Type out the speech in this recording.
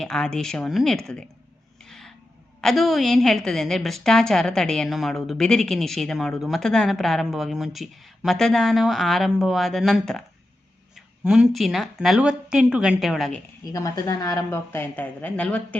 ಆದೇಶವನ್ನು ನೀಡ್ತದೆ. ಅದು ಏನು ಹೇಳ್ತದೆ ಅಂದರೆ, ಭ್ರಷ್ಟಾಚಾರ ತಡೆಯನ್ನು ಮಾಡುವುದು, ಬೆದರಿಕೆ ನಿಷೇಧ ಮಾಡುವುದು, ಮತದಾನ ಆರಂಭವಾದ ನಂತರ ಮುಂಚಿನ 48 ಗಂಟೆ ಒಳಗೆ, ಈಗ ಮತದಾನ ಆರಂಭವಾಗ್ತಾ ಅಂತ ಇದ್ದರೆ 48.